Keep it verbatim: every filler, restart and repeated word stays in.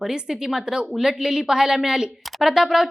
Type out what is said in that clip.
परिस्थिती मात्र उलटलेली पाहायला मिळाली. प्रतापराव.